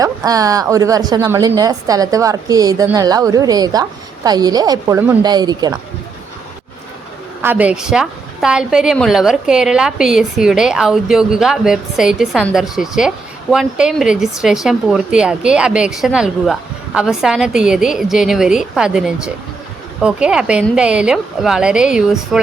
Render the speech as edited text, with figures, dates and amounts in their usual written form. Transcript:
ഒരു വർഷം നമ്മൾ ഇന്ന സ്ഥലത്ത് വർക്ക് ചെയ്തെന്നുള്ള ഒരു രേഖ കയ്യിൽ എപ്പോഴും ഉണ്ടായിരിക്കണം. അപേക്ഷ: താൽപ്പര്യമുള്ളവർ കേരള PSCയുടെ ഔദ്യോഗിക വെബ്സൈറ്റ് സന്ദർശിച്ച് one time registration പൂർത്തിയാക്കി അപേക്ഷ നൽകുക. അവസാന തീയതി ജനുവരി 15. ഓക്കെ, അപ്പോൾ എന്തായാലും വളരെ യൂസ്ഫുൾ.